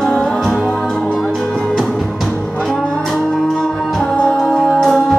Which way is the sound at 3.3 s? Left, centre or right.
Centre.